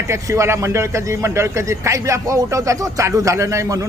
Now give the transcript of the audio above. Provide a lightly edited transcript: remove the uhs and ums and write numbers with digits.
टॅक्सीवाला मंडळ कधी, मंडळ कधी, काय बी अफवा उठवतात तो चालू झालं नाही म्हणून.